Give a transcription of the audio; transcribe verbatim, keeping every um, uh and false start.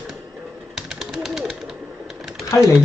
칼 네.